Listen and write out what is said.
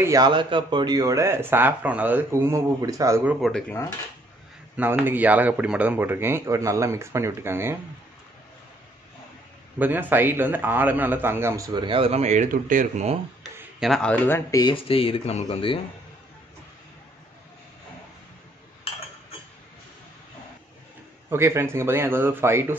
ஏலக்காய் பொடியோட சாஃப்ரான், அதாவது குங்குமப்பூ பிடிச்சா அது கூட போட்டுக்கலாம். நான் வந்து இன்றைக்கி ஏலக்காய் பொடி மட்டும் தான் போட்டிருக்கேன். ஒரு நல்லா மிக்ஸ் பண்ணி விட்டுருக்காங்க. பார்த்தீங்கன்னா சைடில் வந்து ஆழமே நல்லா தங்க அமைச்சு பாருங்க. அதெல்லாம் நம்ம எடுத்து விட்டே இருக்கணும், ஏன்னா அதில் தான் டேஸ்ட்டே இருக்குது நம்மளுக்கு வந்து. ஓகே ஃப்ரெண்ட்ஸ், இங்கே பார்த்தீங்கன்னா எனக்கு வந்து 5 to